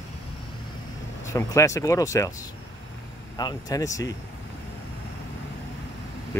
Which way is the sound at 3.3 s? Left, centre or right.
Centre.